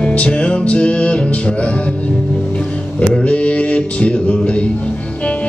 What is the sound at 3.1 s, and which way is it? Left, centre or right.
Music, left.